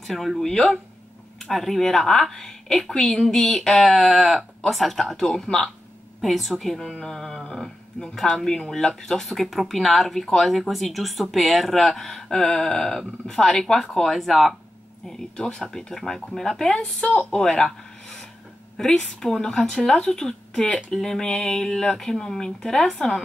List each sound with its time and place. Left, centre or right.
0.0 s speech: centre
5.1 s speech: centre
6.2 s speech: centre
13.9 s speech: centre
15.0 s speech: centre
16.8 s speech: left
17.3 s speech: centre
19.1 s speech: centre